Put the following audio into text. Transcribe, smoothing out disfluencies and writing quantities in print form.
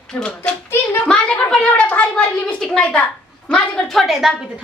हे बघा. तो तीन. माझ्याकडे पण एवढ्या भारी भारी लिपस्टिक नाही. माझ्याकडे छोटे आहे, दाखवते.